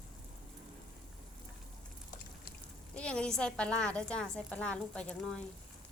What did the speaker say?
นี่ยังสิใส่ปลาร้าเด้อจ้าใส่ปลาร้าลงไปจักหน่อย